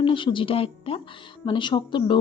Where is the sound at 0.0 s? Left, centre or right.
Centre.